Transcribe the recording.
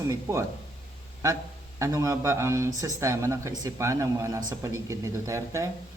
Sumipot. At ano nga ba ang sistema ng kaisipan ng mga nasa paligid ni Duterte?